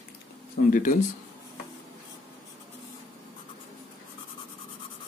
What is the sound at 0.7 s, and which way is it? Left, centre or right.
Speech, left.